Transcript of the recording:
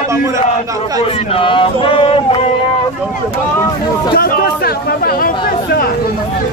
Tonton ça, papa, on fait ça.